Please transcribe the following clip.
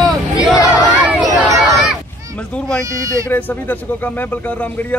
मजदूर वाणी टीवी देख रहे सभी दर्शकों का मैं बलकार रामगढ़िया।